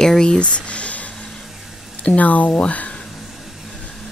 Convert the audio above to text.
Aries. Now,